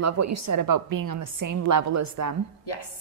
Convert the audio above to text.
Love what you said about being on the same level as them. Yes.